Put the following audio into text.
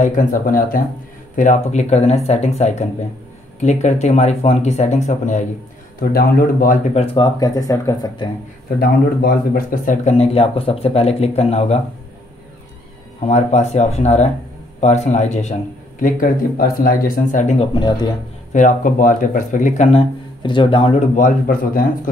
Icon open आते हैं। फिर आपको क्लिक कर देना है सेटिंग्स आइकन पे। क्लिक करते ही हमारी फ़ोन की सेटिंग्स ओपन आएगी। तो डाउनलोड वॉलपेपर्स को आप कैसे सेट कर सकते हैं? तो डाउनलोड वॉलपेपर्स को सेट करने के लिए आपको सबसे पहले क्लिक करना होगा। हमारे पास ये ऑप्शन आ रहा है पर्सनलाइजेशन। क्लिक करते ही personalisation setting open हो जाती है। फिर आपको वॉलपेपर्स पर क्लिक करना है। फिर जो डाउनलोड वॉलपेपर्स होते हैं उसको